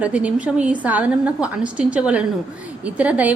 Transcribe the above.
ప్రతి నిమిషము ఈ సాధనమునకు అనుష్ఠించవలెను. ఇతర దైవ.